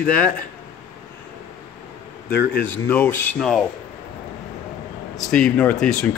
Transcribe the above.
That? There is no snow. Steve, Northeastern.